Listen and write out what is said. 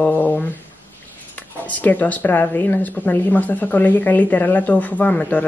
Σκέτο ασπράδι. Να σας πω την αλήθεια, με αυτά θα κολλάγε καλύτερα, αλλά το φοβάμαι τώρα.